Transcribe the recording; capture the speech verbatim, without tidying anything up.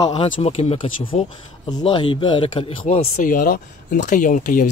ها أنتم كما كتشوفوا، الله يبارك الاخوان، السيارة نقية ونقيه.